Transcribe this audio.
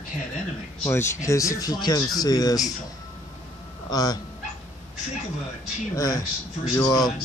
Had enemies, Which, in case if you can't see this, Think of a T-Rex versus you are.